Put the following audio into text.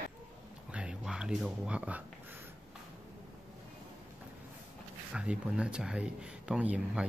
OK，哇！呢度好黑啊！啊，呢本呢就係，當然唔係。